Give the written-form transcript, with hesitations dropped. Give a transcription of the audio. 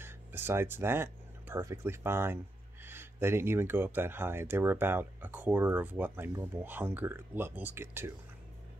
Besides that, perfectly fine. They didn't even go up that high. They were about a quarter of what my normal hunger levels get to.